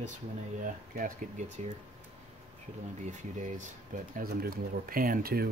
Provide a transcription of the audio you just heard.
This when a gasket gets here. Should only be a few days, but as I'm doing the lower pan too,